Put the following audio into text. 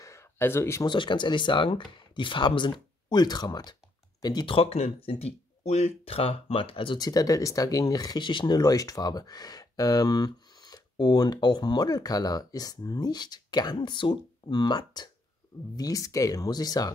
Also ich muss euch ganz ehrlich sagen, die Farben sind ultra matt. Wenn die trocknen, sind die ultra matt. Also Citadel ist dagegen richtig eine Leuchtfarbe. Und auch Model Color ist nicht ganz so matt wie Scale, muss ich sagen.